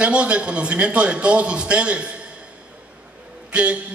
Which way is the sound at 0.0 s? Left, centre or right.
Right.